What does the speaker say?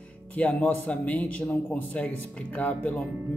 Que a nossa mente não consegue explicar, pelo